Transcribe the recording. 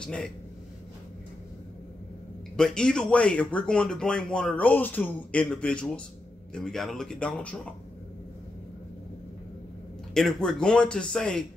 Neck. But either way, if we're going to blame one of those two individuals, then we got to look at Donald Trump. And if we're going to say